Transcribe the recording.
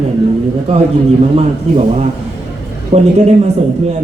นาดนี้ แล้วก็ยินดีมากๆที่แบบว่า วันนี้ก็ได้มาส่งเพื่อน